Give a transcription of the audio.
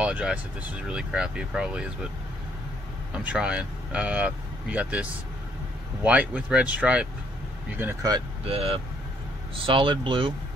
Apologize if this is really crappy, it probably is, but I'm trying. You got this white with red stripe. You're gonna cut the solid blue.